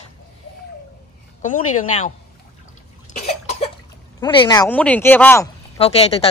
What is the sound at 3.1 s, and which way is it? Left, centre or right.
Cough, centre.